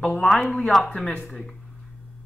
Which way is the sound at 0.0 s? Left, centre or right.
Centre.